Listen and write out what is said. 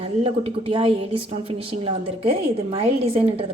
நல்ல குட்டி குட்டியாக ஏடி ஸ்டோன் ஃபினிஷிங்கில் வந்திருக்கு. இது மைல் டிசைன்ன்றது.